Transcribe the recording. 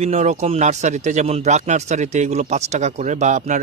বিভিন্ন রকম নার্সারিতে, যেমন ব্রাক নার্সারিতে এগুলো 5 টাকা করে, বা আপনার।